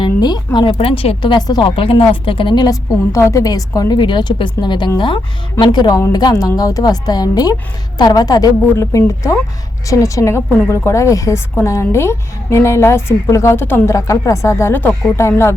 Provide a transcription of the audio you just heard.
అండి. మనం ఎప్పుడైనా చేత్తో వేస్తే తోకల కింద వస్తాయి కదండి, ఇలా స్పూన్తో అయితే వేసుకోండి. వీడియోలో చూపిస్తున్న విధంగా మనకి రౌండ్గా అందంగా అయితే వస్తాయండి. తర్వాత అదే బూర్ల పిండితో చిన్న చిన్నగా పునుగులు కూడా వేసేసుకున్నానండి. నేను ఇలా సింపుల్గా అయితే 9 రకాల ప్రసాదాలు తక్కువ టైంలో.